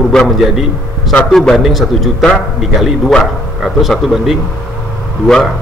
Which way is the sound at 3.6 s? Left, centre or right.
Centre.